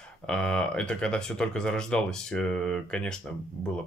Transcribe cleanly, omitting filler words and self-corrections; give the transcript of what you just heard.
Это когда все только зарождалось, конечно, было.